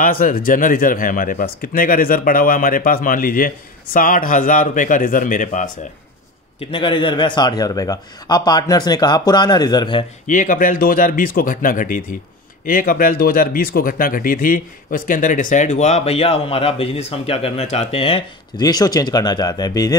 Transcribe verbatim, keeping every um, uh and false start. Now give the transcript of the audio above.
General reserve है हमारे पास। कितने का रिजर्व पड़ा हुआ है हमारे पास? मान लीजिए साठ हज़ार रुपये का रिजर्व मेरे पास है। कितने का रिजर्व है? साठ हज़ार रुपये का। अब पार्टनर्स ने कहा पुराना रिजर्व है, ये एक अप्रैल दो हज़ार बीस को घटना घटी थी, एक अप्रैल दो हज़ार बीस को घटना घटी थी, उसके अंदर डिसाइड हुआ भैया अब हमारा बिजनेस हम क्या करना चाहते हैं, रेशो चेंज करना चाहते हैं, बिजनेस।